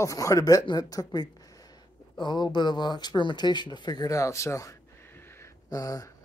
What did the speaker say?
Quite a bit, and it took me a little bit of experimentation to figure it out. So.